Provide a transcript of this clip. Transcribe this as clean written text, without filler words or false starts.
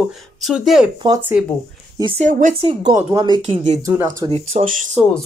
Today, Portable, e say wetin God wan make him dey do na to dey touch souls.